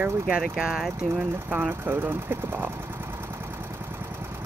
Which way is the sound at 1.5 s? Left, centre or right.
Centre.